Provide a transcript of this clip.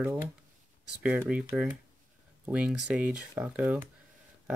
Spirit Reaper, Wing Sage Falco.